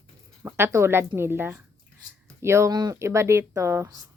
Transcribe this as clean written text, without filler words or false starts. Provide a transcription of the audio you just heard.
Makatulad nila. Yung iba dito,